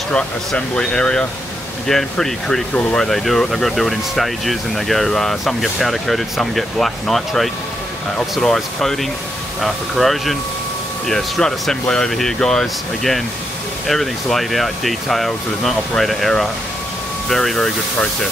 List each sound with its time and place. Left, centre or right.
0.6 s speech: centre
1.9 s speech: centre